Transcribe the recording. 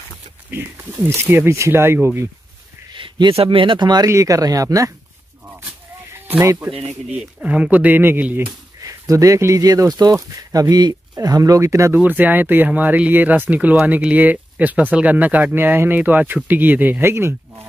इसकी अभी छिलाई होगी। ये सब मेहनत हमारे लिए कर रहे हैं आप ना? हाँ। नहीं तो देने के लिए, हमको देने के लिए। तो देख लीजिए दोस्तों, अभी हम लोग इतना दूर से आए तो ये हमारे लिए रस निकलवाने के लिए स्पेशल गन्ना काटने आए हैं, नहीं तो आज छुट्टी किए थे, है कि नहीं?